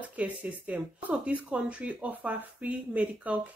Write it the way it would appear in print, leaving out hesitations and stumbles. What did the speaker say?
Healthcare system. Most of these countries offer free medical